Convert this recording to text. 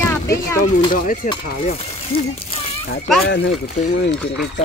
Tao muốn đó ít thiệt thả liao. Thả cho nó của tôi mới chuẩn bị.